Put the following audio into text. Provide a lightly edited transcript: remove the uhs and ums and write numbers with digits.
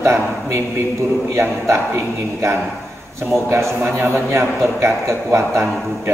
Mimpi buruk yang tak inginkan. Semoga semuanya lenyap berkat kekuatan Buddha.